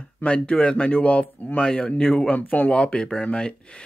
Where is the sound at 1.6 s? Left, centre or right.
Left.